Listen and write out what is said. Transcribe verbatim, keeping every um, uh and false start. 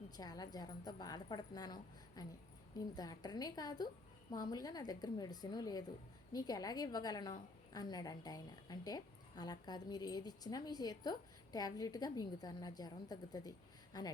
నేను చాలా జ్వరంతో బాధపడుతున్నాను అని. నేను డాక్టర్నే కాదు, మామూలుగా నా దగ్గర మెడిసిను లేదు, నీకు ఎలాగ ఇవ్వగలను అన్నాడంట ఆయన. అంటే అలా కాదు, మీరు ఏది ఇచ్చినా మీ చేతితో ట్యాబ్లెట్గా మింగుతాను, నా జ్వరం తగ్గుతుంది అని.